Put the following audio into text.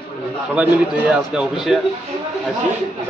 সবাই মিলিত হয়ে আজকে অফিসে আছি।